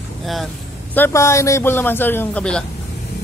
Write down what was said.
Ayan. Sir, pa-enable naman sir yung kabila.